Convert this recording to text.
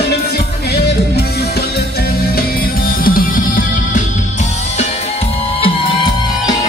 Mensajero, murió para la eternidad.